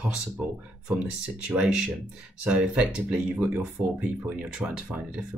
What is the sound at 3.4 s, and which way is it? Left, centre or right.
Speech, right.